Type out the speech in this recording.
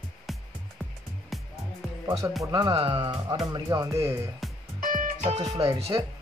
Password போட்டோன்னா நான் ஆட்டோமேட்டிக்காக வந்து சக்ஸஸ்ஃபுல் ஆகிடுச்சு.